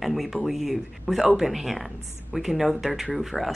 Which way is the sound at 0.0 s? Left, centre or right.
Centre.